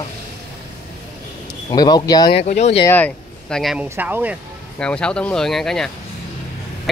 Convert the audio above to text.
11 giờ nha cô chú anh chị ơi, là ngày mùng 6 nha, ngày mùng 6 tháng 10 nha cả nhà.